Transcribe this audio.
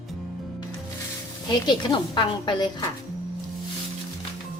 เทเกล็ดขนมปังไปเลยค่ะ